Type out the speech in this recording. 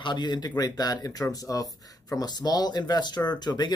How do you integrate that in terms of from a small investor to a big